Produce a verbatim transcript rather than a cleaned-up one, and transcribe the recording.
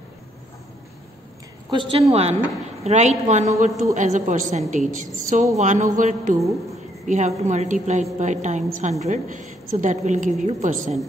Question one, write one over two as a percentage. So one over two, we have to multiply it by times hundred, so that will give you percent.